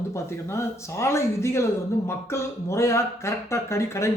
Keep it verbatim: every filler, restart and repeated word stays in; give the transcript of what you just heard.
வந்து பார்த்திங்கன்னா சாலை விதிகளை வந்து மக்கள் முறையாக கரெக்டாக கடி கடை.